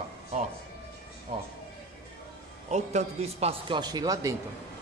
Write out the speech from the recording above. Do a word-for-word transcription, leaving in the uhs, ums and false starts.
Ó, ó. Olha o tanto do espaço que eu achei lá dentro.